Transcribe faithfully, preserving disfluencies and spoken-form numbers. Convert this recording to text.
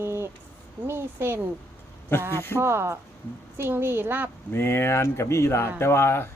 มีเส้นจะพ่อสิ่งลี้ลับ แม่นก็มีล่ะ ค่ะ แต่ว่า